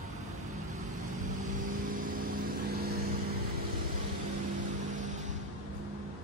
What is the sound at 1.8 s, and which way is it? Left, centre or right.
Vehicle, right.